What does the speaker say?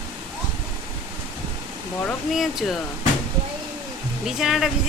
বরফ নিয়েছো? বিছানাটা ভিজে।